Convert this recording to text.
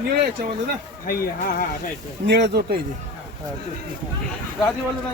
निळ्या याच्यामध्ये ना? हा, राईट. निळ्या जोट आहे ते. हा, तेच ते. गादीवाले नाही.